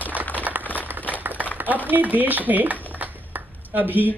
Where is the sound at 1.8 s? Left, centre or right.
Right.